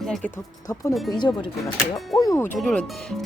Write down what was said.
그냥 이렇게 덮어놓고 잊어버릴 것 같아요. 오유, 저저런.